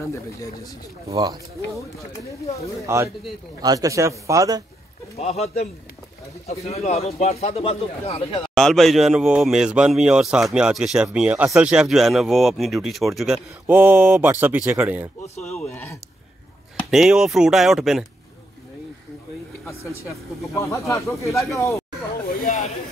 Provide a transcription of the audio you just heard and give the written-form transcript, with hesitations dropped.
वाह, आज का शेफ फहद है। लाल भाई जो है ना वो मेज़बान भी हैं और साथ में आज के शेफ़ भी हैं। असल शेफ़ जो है ना वो अपनी ड्यूटी छोड़ चुका है, वो व्हाट्सअप पीछे खड़े हैं। वो सोए हुए हैं। नहीं, वो फ्रूट आया उठ पे ने। असल शेफ को भी।